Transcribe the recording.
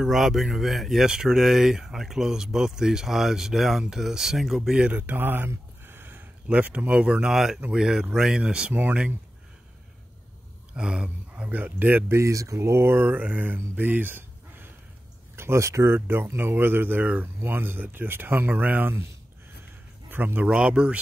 Robbing event yesterday. I closed both these hives down to a single bee at a time, left them overnight, and we had rain this morning. I've got dead bees galore and bees clustered. Don't know whether they're ones that just hung around from the robbers.